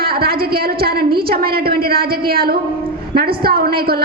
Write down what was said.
రాజకీయాలు చాలా నీచమైనటువంటి రాజకీయాలు నడుస్తూ ఉన్నాయి.